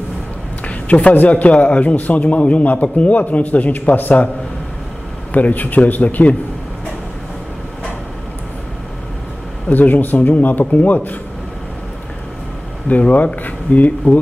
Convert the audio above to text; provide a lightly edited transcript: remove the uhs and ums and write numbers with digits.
Deixa eu fazer aqui a junção de um mapa com o outro antes da gente passar. Peraí, deixa eu tirar isso daqui. Fazer a junção de um mapa com o outro. The Rock e o